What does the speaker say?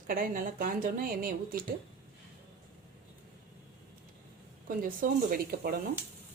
கடாய் நல்லா காஞ்சோன்னா எண்ணெயை ஊற்றிட்டு கொஞ்சம் சோம்பு வெடிக்க போடணும்.